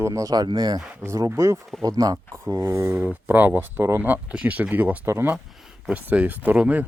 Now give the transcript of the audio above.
На жаль, не зробив, однак права сторона, точніше ліва сторона, ось цієї сторони.